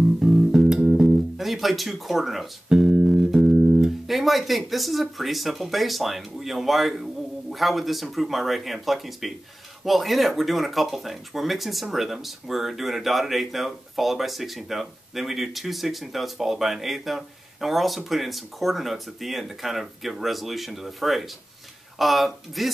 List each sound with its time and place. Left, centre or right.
0.2 s music: centre
1.4 s speech: centre
2.7 s music: centre
3.4 s music: right
4.1 s speech: centre